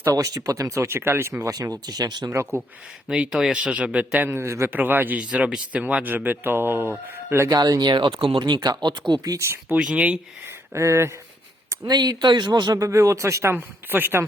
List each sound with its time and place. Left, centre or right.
0.0 s speech: right
1.4 s speech: right
1.9 s speech: right
2.3 s speech: right
3.1 s speech: centre
4.3 s speech: right
4.7 s speech: right
7.4 s speech: right
9.7 s speech: centre
10.8 s speech: right
11.8 s speech: right
12.8 s speech: right
13.6 s speech: right